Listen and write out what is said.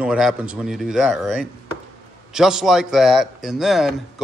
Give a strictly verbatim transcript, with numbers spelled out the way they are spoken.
Know what happens when you do that, right? Just like that, and then go.